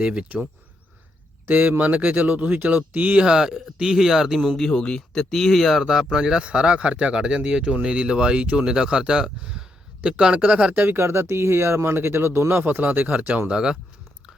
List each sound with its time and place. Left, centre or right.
0.0 s speech: right
1.5 s speech: right
3.2 s speech: centre
4.4 s speech: centre
5.8 s speech: centre
10.4 s speech: right
10.8 s speech: right
12.5 s speech: right
13.5 s speech: centre